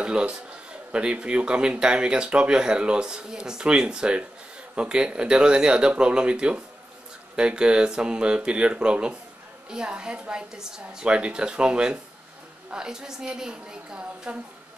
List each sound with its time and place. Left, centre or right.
0.0 s speech: centre